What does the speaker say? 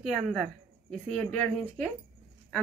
के अंदर, जैसे ये 1.5 इंच के।